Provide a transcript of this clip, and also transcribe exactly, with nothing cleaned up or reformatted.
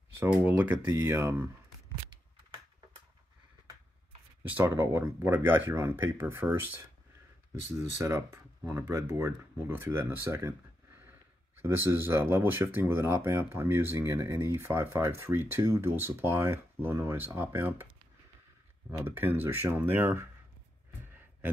So we'll look at the, um, just talk about what, what I've got here on paper first. This is the setup on a breadboard. We'll go through that in a second. So this is uh, level shifting with an op amp. I'm using an N E five five three two dual supply low noise op amp. Uh, the pins are shown there. And